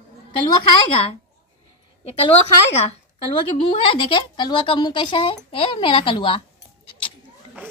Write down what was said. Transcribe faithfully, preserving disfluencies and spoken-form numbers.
कलुआ खाएगा ये, कलुआ खाएगा। कलुआ के मुंह है, देखे कलुआ का मुंह कैसा है। ए मेरा कलुआ।